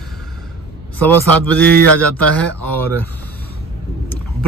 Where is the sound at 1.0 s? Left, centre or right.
Centre.